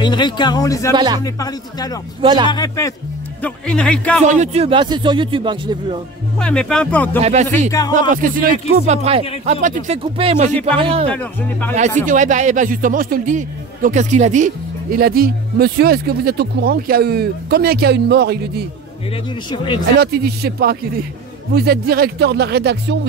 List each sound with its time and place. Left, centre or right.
0.0 s speech: centre
0.9 s speech: centre
1.2 s speech: centre
2.2 s speech: centre
2.5 s speech: centre
3.4 s speech: centre
4.2 s speech: right
6.4 s speech: centre
7.2 s speech: right
12.1 s a man's voice: right
19.5 s speech: centre
20.0 s a man's voice: right